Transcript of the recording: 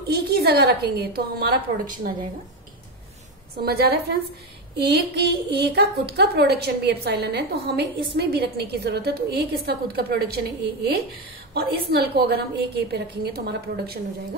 एक ही जगह रखेंगे तो हमारा प्रोडक्शन आ जाएगा। समझ आ रहा है फ्रेंड्स? ए का खुद का प्रोडक्शन भी एप्सिलॉन है तो हमें इसमें भी रखने की जरूरत है। तो ए किसका खुद का प्रोडक्शन है ए ए, और इस नल को अगर हम एक ए पे रखेंगे तो हमारा प्रोडक्शन हो जाएगा।